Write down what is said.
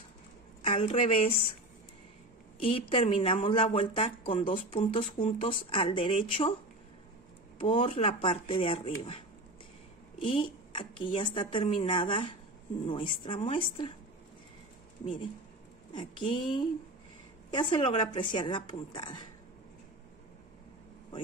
Al revés y terminamos la vuelta con dos puntos juntos al derecho por la parte de arriba. Y aquí ya está terminada nuestra muestra. Miren, aquí ya se logra apreciar la puntada.